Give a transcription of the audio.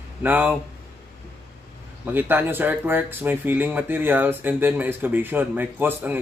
Now, makita nyo sa earthworks, may filling materials and then may excavation. May cost ang